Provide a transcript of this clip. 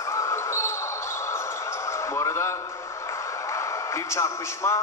Bu arada bir çarpışma.